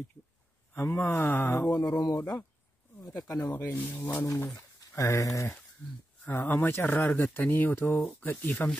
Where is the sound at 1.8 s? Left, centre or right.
Left.